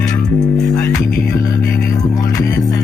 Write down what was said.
I need me a little baby who gon' listen.